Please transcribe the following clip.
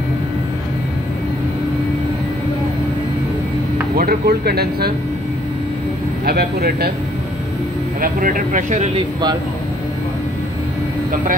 Water cooled condenser, evaporator, evaporator pressure relief valve, compressor.